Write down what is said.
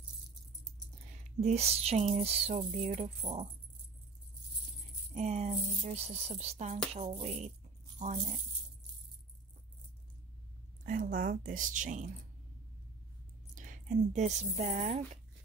This chain is so beautiful and there's a substantial weight on it. I love this chain. And this bag.